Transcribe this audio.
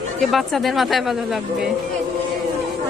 বাচ্চাদের মাথায় ভালো লাগবে।